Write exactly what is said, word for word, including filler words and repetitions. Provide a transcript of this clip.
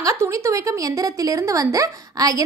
துணி துவைக்கும் எந்திரத்திலிருந்து வந்து.